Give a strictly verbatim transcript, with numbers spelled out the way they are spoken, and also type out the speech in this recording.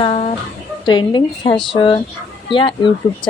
Trending fashion या YouTube.